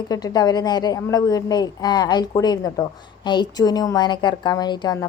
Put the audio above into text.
ഇട്ടിട്ട് അവർ നേരെ നമ്മളെ വീടിന്റെ അതിൽ കൂടെ ഇരുന്നു കേട്ടോ. ഇച്ചുവിനും ഉമ്മാനൊക്കെ ഇറക്കാൻ വേണ്ടിയിട്ട് വന്ന.